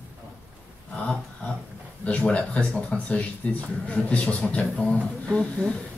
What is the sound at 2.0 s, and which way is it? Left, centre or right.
Speech, left.